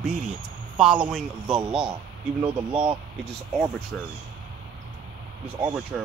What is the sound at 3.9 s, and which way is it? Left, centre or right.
Speech, centre.